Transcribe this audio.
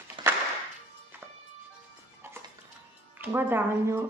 Guadagno.